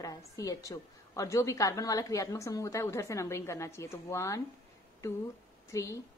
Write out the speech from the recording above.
रहा है CHO, और जो भी कार्बन वाला क्रियात्मक समूह होता है उधर से नंबरिंग करना चाहिए। तो 1 2 3।